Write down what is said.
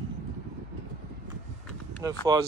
No flies.